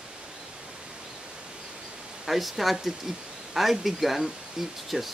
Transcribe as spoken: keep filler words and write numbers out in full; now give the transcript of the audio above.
I started eat, I began eat just.